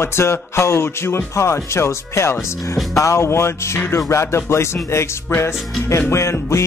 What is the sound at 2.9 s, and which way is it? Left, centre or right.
A man's voice, left.